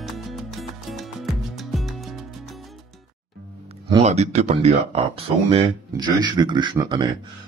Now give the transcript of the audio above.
હું આદિત્ય પંડ્યા આપ સૌને જય શ્રી કૃષ્ણ અને